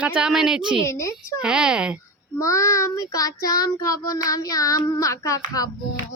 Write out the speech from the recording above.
কাঁচা আম এনেছি। এনেছো? হ্যাঁ। মা, আমি কাঁচা আম খাবো না, আমি আম মাখা খাবো।